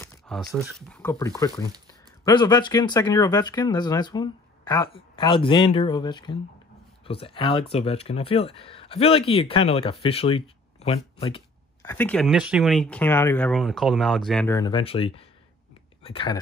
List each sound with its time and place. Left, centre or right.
0.0 s speech: centre
11.9 s speech: centre